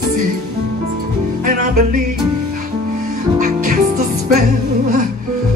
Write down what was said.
And I believe I cast a spell.